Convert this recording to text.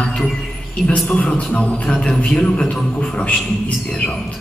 I bezpowrotną utratę wielu gatunków roślin i zwierząt.